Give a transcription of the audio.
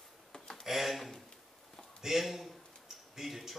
And then be determined.